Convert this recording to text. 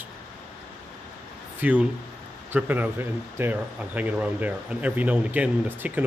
Fuel dripping out in there and hanging around there. And every now and again, when it's thick enough,